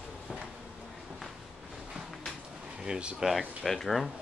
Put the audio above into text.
Here's the back bedroom.